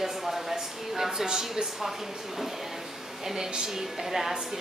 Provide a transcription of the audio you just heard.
Does a lot of rescue, and so she was talking to him, and then she had asked, you